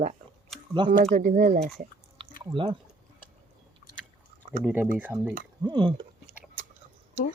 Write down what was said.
আমাৰ যদিহে ওলাইছে। ওলা। এই দুইটা বি খাম দেই।